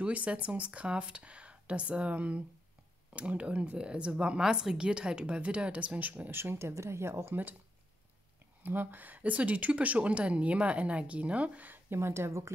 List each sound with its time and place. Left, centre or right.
0.0 s a woman's voice: right
4.4 s a woman's voice: centre; by 6.1 s right
6.3 s speech: right
8.6 s speech: right
9.3 s speech: right
11.9 s speech: right